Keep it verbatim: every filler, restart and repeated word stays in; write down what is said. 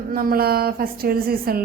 നമ്മൾ ആ ഫെസ്റ്റിവൽ സീസണിൽ.